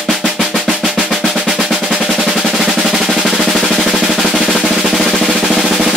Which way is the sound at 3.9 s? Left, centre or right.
Centre.